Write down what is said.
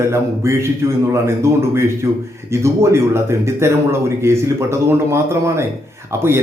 എല്ലാം ഉപേക്ഷിച്ചു എന്നുള്ളതാണ്. എന്തുകൊണ്ട് ഉപേക്ഷിച്ചു? ഇതുപോലെയുള്ള തെണ്ടിത്തരമുള്ള ഒരു കേസിൽ പെട്ടതുകൊണ്ട് മാത്രമാണ്. അപ്പോൾ.